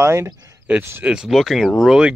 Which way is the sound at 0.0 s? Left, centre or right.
Right.